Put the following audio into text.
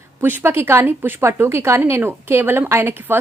పుష్పకి కానీ పుష్ప 2కి కానీ నేను కేవలం ఆయనకి ఫస్ట్.